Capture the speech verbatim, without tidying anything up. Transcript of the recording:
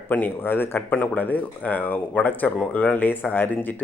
பண்ணி, அதாவது கட் பண்ணக்கூடாது, உடச்சிடணும். இல்லைன்னா லேசாக அரிஞ்சிட்டு.